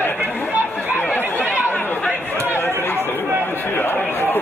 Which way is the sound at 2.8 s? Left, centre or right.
Left.